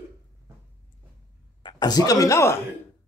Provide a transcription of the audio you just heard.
Así caminaba.